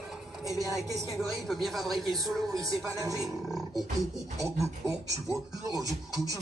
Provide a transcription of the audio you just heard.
Eh bien, qu'est-ce qu'un gorille peut bien fabriquer sous l'eau? Il sait pas nager. Oh, c'est vrai, il a raison. Je ne sais.